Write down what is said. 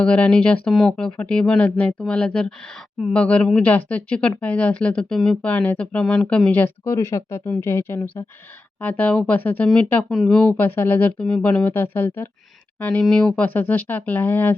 भगर आणि जास्त मोकळं फटी बनत नाही. तुम्हाला जर भगर जास्त चिकट पाहिजे असलं तर तुम्ही पाण्याचं प्रमाण कमी जास्त करू शकता तुमच्या ह्याच्यानुसार. आता उपासाचं मीठ टाकून घेऊ, उपासाला जर तुम्ही बनवत असाल तर. आणि मी उपासाचंच टाकलं आहे.